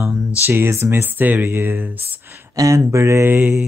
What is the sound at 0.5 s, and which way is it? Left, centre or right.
Speech, right.